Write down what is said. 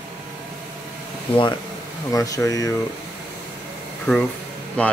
One, I'm going to show you proof my